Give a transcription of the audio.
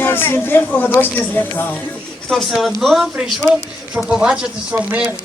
Всім тим, кого дощ не злякав, хто все одно прийшов, щоб побачити, що ми.